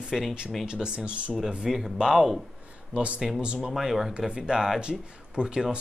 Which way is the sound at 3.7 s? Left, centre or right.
Centre.